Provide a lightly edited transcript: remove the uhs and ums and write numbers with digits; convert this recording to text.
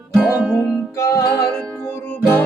অহংকার।